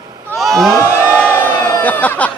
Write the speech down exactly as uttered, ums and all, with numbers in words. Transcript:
Oh.